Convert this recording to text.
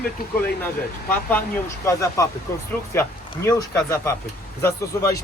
Tu kolejna rzecz. Papa nie uszkadza papy. Konstrukcja nie uszkadza papy. Zastosowaliśmy